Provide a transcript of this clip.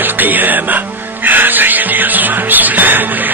القيامة. يا سيدي يسوع. بسم الله.